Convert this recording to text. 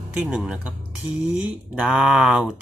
ที่หนึ่งนะครับ ทีดาว